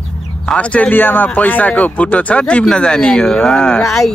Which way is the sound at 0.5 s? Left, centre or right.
Centre.